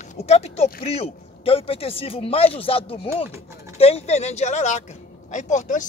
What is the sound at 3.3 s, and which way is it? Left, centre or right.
Speech, centre.